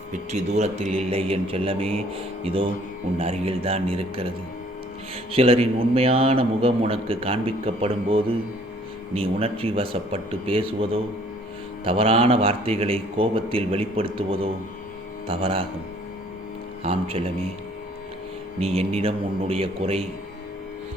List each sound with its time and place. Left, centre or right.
0.1 s a man's voice: right
5.3 s a man's voice: right
16.8 s a man's voice: right
18.6 s a man's voice: right